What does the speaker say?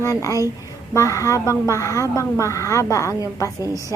Ay mahabang mahabang mahaba ang iyong pasensya.